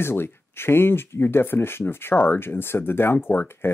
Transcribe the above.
Easily changed your definition of charge and said the down quark